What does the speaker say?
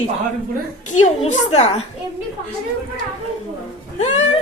কি অবস্থা! এমনি পাহাড়ের উপর আরো।